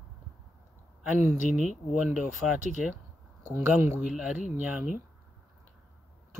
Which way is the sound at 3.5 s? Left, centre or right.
Right.